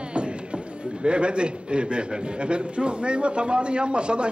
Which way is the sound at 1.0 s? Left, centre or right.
Right.